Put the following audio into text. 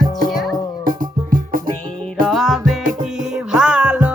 নীরবে কি ভালো।